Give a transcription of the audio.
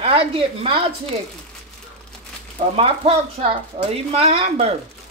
I get my chicken or my pork chops or even my hamburger.